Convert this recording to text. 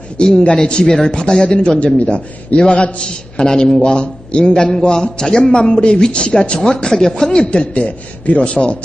인간의 지배를 받아야 되는 존재입니다. 이와 같이 하나님과 인간과 자연 만물의 위치가 정확하게 확립될 때 비로소